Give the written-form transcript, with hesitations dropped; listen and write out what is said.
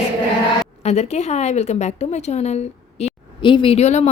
అందరికీ hi, welcome back to my channel. ఈ వీడియోలో మా